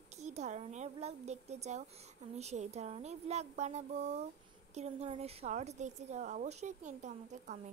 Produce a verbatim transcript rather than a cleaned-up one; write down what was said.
কী ধরনের ব্লগ দেখতে চাও, আমি সেই ধরনের ব্লগ বানাবো। কীরকম ধরনের শর্টস দেখতে চাও অবশ্যই কিন্তু আমাকে কমেন্ট।